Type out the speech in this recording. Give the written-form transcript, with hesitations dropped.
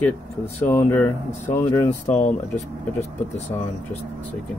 For the cylinder installed. I just put this on just so you can